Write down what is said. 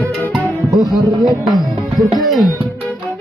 Hoja Redonda. ¿Por qué?